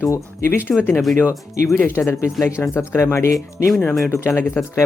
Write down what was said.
ಇವಿಷ್ಟು ಇವತ್ತಿನ ವಿಡಿಯೋ. ಈ ವಿಡಿಯೋ ಇಷ್ಟ ಆದರೆ please like, share, subscribe ಮಾಡಿ. ನೀವು ನಮ್ಮ ಯೂಟ್ಯೂಬ್ ಚಾನಲ್ಗೆ ಸಬ್ಸ್ಕ್ರೈಬ್.